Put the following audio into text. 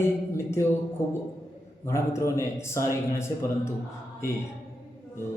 મિથ્યો ખૂબ ઘણા મિત્રોને સારી ગણે છે, પરંતુ એ.